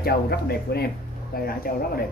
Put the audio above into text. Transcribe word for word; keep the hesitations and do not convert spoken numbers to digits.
Châu rất là đẹp của anh em, tay hải châu rất là đẹp.